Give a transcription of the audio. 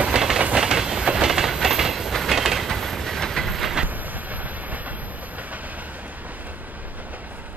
(no speech)